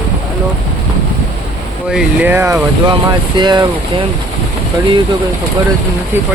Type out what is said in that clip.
ચાલો, કોઈ લે વધવામાં છે, કેમ કર્યું તો કંઈ ખબર જ નથી.